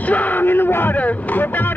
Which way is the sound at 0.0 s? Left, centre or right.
Left.